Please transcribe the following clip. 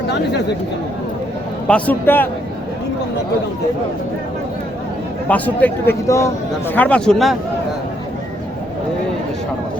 বাছুরটা একটু দেখি তো, ষাড় বাছুর না? এই যে ষাড় বাছুর।